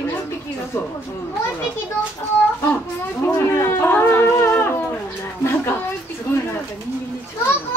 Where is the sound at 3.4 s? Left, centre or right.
Left.